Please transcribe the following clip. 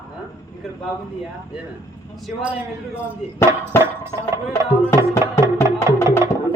ఇక్కడ బాగుందియా? ఏమే? శివాలయం ఎదురుగా ఉంది. మనం పోయే దారిలో శివాలయం ఉంది.